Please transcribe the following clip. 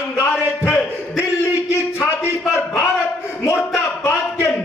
अंगारे थे। दिल्ली की छाती पर भारत मुर्दाबाद के।